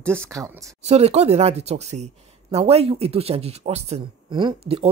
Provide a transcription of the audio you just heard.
Discount. So they call the lad, they talk say, now where Yul Edochie and Judy Austin, they.